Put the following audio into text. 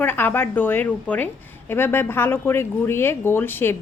আবার ডোয়ের উপরে এভাবে ভালো করে ঘুরিয়ে গোল শেপ।